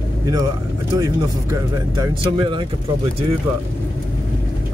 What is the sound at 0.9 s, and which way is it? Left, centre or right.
Speech, centre.